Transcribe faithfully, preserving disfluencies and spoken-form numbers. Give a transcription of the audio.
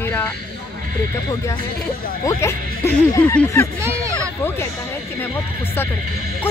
मेरा ब्रेकअप हो गया है। वो कह वो कहता है कि मैं बहुत गुस्सा करती हूँ।